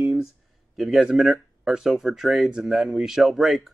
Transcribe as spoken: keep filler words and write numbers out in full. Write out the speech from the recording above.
Give you guys a minute or so for trades, and then we shall break.